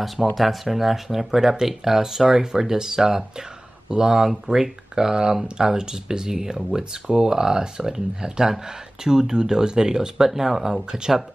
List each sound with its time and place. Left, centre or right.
0.0 s speech: centre
10.9 s speech: centre